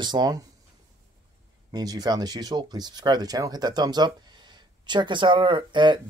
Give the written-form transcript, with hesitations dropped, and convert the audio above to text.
This long means you found this useful. Please subscribe to the channel, hit that thumbs up. Check us out at